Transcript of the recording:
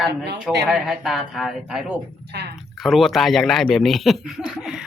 โชว์ให้ตาถ่ายรูป ค่ะ เขารู้ว่าตาอยากได้แบบนี้